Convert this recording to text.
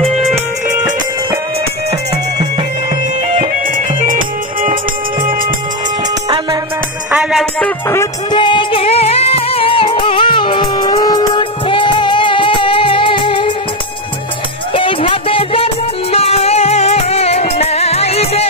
আমার আর একটু খুঁজতে। এইভাবে।